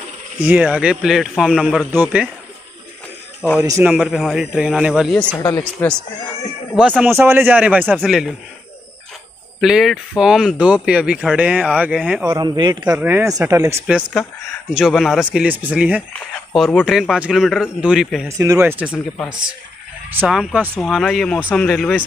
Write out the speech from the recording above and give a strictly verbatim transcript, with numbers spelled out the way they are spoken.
ये आ गए platform number दो पे और इसी नंबर पे हमारी ट्रेन आने वाली है, शटल एक्सप्रेस। वह समोसा वाले जा रहे हैं भाई साहब से ले लो। प्लेटफॉर्म दो पे अभी खड़े हैं, आ गए हैं और हम वेट कर रहे हैं शटल एक्सप्रेस का, जो बनारस के लिए स्पेशली है। और वो ट्रेन पाँच किलोमीटर दूरी पे है, सिंदुरवा स्टेशन के पास। शाम का सुहाना ये मौसम रेलवे।